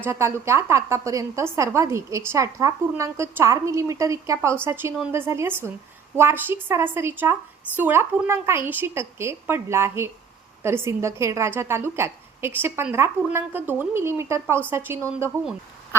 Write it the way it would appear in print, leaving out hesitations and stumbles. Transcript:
तालुक्यात आतापर्यंत सर्वाधिक 118.4 मिलीमीटर इतक्या पावसाची नोंद झाली असून वार्षिक सरासरीच्या 16.80% पडला आहे. तर सिंदखेड राजा तालुक्यात 115.2 मिलीमीटर पावसाची नोंद होऊन.